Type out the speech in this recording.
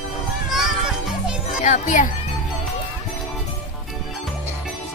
Ya, Pia.